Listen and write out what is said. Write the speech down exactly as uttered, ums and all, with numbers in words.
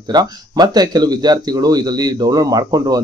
ಮತ್ತೆ ಕೆಲವು ವಿದ್ಯಾರ್ಥಿಗಳು ಇದರಲ್ಲಿ ಡೌನ್ಲೋಡ್ ಮಾಡ್ಕೊಂಡ್ರು.